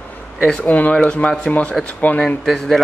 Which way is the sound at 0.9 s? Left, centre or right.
Left.